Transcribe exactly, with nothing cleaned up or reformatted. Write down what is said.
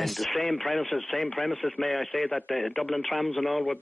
In the same premises, same premises, may I say that the Dublin trams and all were